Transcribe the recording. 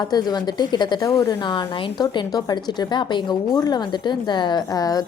பார்த்தது வந்துட்டு கிட்டத்தட்ட ஒரு நான் 9த்தோ 10த்தோ படிச்சுட்டு இருப்பேன். அப்போ எங்கள் ஊரில் வந்துட்டு இந்த